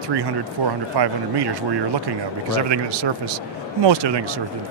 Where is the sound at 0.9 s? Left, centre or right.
Right.